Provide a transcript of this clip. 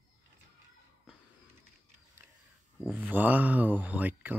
Wow, white color.